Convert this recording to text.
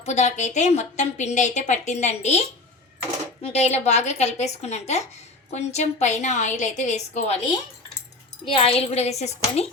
దాకైతే మొత్తం పిండి అయితే పట్టిందండి. ఇంకా ఇలా బాగా కలిపేసుకున్నాక కొంచెం పైన ఆయిల్ అయితే వేసుకోవాలి. ఈ ఆయిల్ కూడా వేసేసుకొని.